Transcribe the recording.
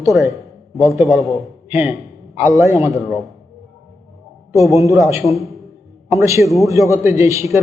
অন্তরে বলতে পারবো, হ্যাঁ, আল্লাহই আমাদের রব। তো বন্ধুরা, আসুন আমরা সে রুহর জগতে যে শিকার।